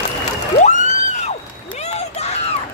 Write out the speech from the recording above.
Linda!